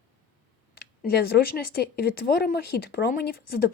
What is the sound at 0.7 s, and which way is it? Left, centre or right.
Speech, left.